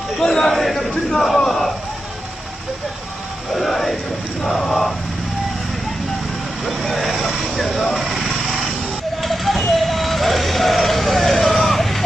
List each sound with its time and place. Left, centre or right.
0.2 s a sound: centre
3.5 s speech: centre
6.7 s vehicle: centre